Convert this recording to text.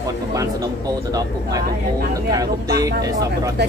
គាត់ក៏បានសំណូមពរទៅដល់ពុកម៉ែបងប្អូននៅក្រៅប្រទេសដែលសប្បុរស។